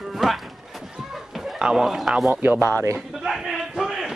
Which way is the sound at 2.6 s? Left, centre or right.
Right.